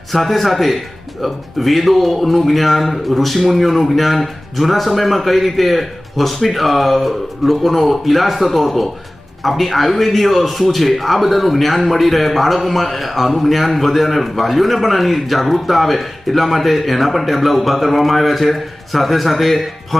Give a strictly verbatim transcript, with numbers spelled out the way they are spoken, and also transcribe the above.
સાથે સાથે અ, વેદોનું જ્ઞાન, ઋષિમુનિઓનું જ્ઞાન, જૂના સમયમાં કઈ રીતે હોસ્પિટ લોકોનો ઈલાજ થતો હતો, આપણી આયુર્વેદીય શું છે, આ બધાનું જ્ઞાન મળી રહે, બાળકોમાં આનું જ્ઞાન વધે અને વાલીઓને પણ આની જાગૃતતા આવે એટલા માટે એના પણ ટેબલા ઊભા કરવામાં આવ્યા છે. સાથે સાથે.